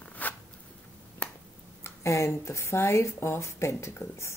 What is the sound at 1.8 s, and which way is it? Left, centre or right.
Speech, left.